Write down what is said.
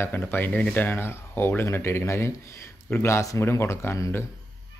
ആക്കുന്നുണ്ട്. അപ്പോൾ അതിന് വേണ്ടിയിട്ടാണ് ഹോൾ ഇങ്ങനെ ഇട്ടിരിക്കുന്നത്. അതിന് ഒരു ഗ്ലാസും കൂടിയും കൊടുക്കാനുണ്ട്.